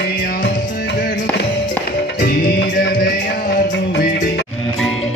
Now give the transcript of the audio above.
ആശകളും ധീരതയാർന്നു വെടിഞ്ഞമേ.